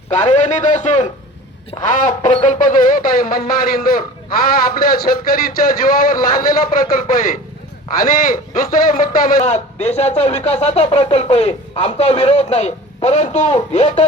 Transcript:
कार्यान्वित असून हा प्रकल्प जो होत आहे मनमाड इंदोर, हा आपल्या शेतकरीच्या जीवावर लागलेला प्रकल्प आहे. आणि दुसरा मुद्दा म्हणजे देशाचा विकासाचा प्रकल्प आहे, आमचा विरोध नाही, परंतु एक.